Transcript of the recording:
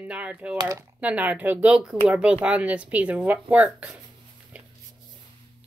Naruto are, not Naruto, Goku are both on this piece of work.